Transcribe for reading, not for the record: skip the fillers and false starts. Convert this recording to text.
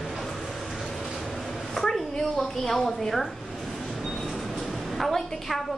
Pretty new looking elevator. I like the cab.